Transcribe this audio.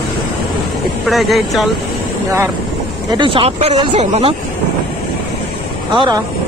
ఇప్పుడే జయించాలి యార్. ఎటు షాప్ పేరు తెలుసా ఏమన్నా? అవురా.